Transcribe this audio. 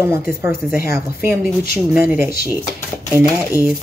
Don't want this person to have a family with you, none of that shit. And that is